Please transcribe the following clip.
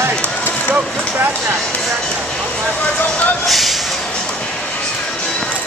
Hey, Joe, good back. Good back.